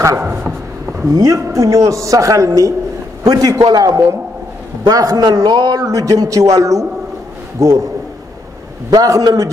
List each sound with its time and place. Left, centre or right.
1.1 s a man's voice: right
8.9 s a man's voice: right